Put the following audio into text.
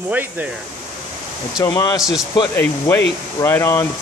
Weight there. And Tomas has put a weight right on the